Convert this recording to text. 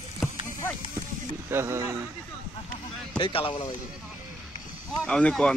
এই কালা বলা ভাই। আপনি কোন?